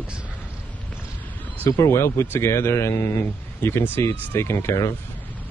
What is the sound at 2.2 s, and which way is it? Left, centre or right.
Speech, left.